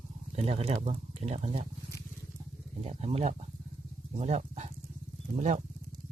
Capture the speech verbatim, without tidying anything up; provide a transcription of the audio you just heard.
ขึ้นแล้วขึ้นแล้วเบิ้งขึ้นแล้วขึ้นแล้ว ขึ้นแล้วขึ้นมาแล้ว ขึ้นมาแล้ว ขึ้นมาแล้ว